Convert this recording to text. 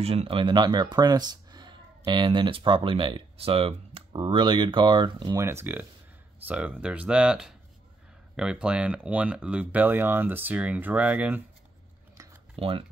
I mean the Nightmare Apprentice, and then it's properly made. So really good card when it's good. So there's that. Gonna be playing one Lubellion, the Searing Dragon, one